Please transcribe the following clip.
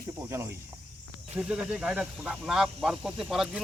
পৌঁছানো হয়েছে। ফেটে গেছে গাড়িটা না বার করতে পারার জন্য।